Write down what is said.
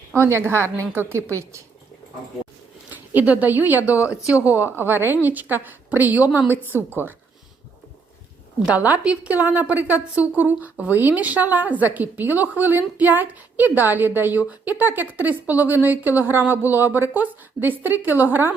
Он як гарненько кипить. І додаю я до цього вареничка прийомами цукор. Дала пів кіла, наприклад, цукру, вимішала, закипіло хвилин 5 і далі даю. І так як 3,5 кг було абрикос, десь 3 кг.